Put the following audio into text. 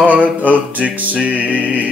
Heart of Dixie.